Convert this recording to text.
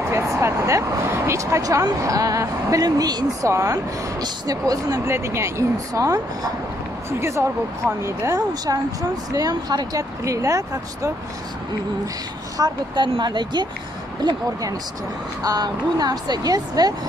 Sifatida hech qachon bilimli inson, ishni ko'zini biladigan inson pulga zor bo'lib qolmaydi. O'shaning uchun sizlar ham harakat qilinglar, так что har bitta nimalarga bilim o'rganishga. Bu narsaga sizlar.